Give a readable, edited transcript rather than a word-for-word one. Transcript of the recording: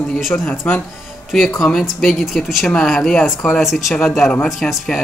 دیگه شد، حتما توی کامنت بگید که تو چه مرحله از کار هستید، چقدر درآمد کسب.